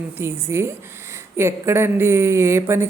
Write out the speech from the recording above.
తీసి ఎక్కడండి ఏ పని.